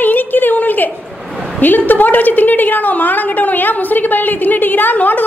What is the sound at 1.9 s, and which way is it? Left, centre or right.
A woman's voice, left.